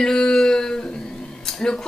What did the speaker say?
Le